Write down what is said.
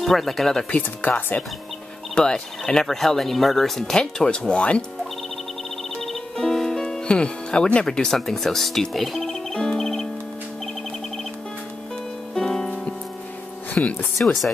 Spread like another piece of gossip. But I never held any murderous intent towards Juan. I would never do something so stupid. The suicide.